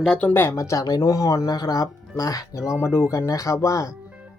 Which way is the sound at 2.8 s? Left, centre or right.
Left.